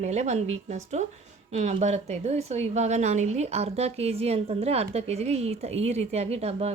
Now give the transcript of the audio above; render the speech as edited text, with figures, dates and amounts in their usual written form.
ಮೇಲೆ ಒಂದು ವೀಕ್ನಷ್ಟು ಬರುತ್ತೆ ಇದು. ಸೊ ಇವಾಗ ನಾನಿಲ್ಲಿ ಅರ್ಧ ಕೆಜಿ ಅಂತಂದರೆ ಅರ್ಧ ಕೆಜಿಗೆ ಈ ರೀತಿಯಾಗಿ ಡಬ್ಬ.